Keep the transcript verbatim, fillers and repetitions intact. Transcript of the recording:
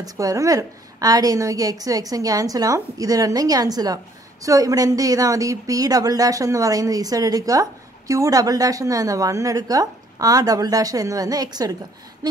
സ്ക്വയറും വരും. ആഡ് ചെയ്ത് നോക്കി, എക്സും എക്സും ക്യാൻസൽ ആവും, ഇത് രണ്ടും ക്യാൻസൽ ആവും. സോ ഇവിടെ എന്ത് ചെയ്താൽ മതി? P double dash എന്ന് പറയുന്നത് ഇസഡ് എടുക്കുക, Q double dash എന്ന് പറയുന്നത് വൺ എടുക്കുക, R double dash എന്ന് പറയുന്നത് എക്സ് എടുക്കുക.